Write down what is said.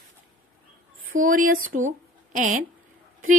4s2 and 3.